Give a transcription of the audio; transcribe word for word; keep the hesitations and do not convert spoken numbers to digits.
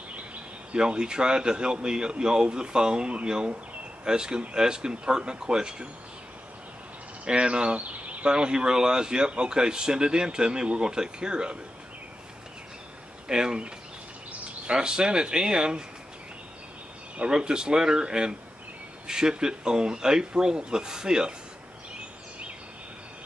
You know, he tried to help me, you know, over the phone, you know, asking, asking pertinent questions. And uh, finally he realized, yep, okay, send it in to me. We're gonna take care of it. And I sent it in. I wrote this letter and shipped it on April the fifth.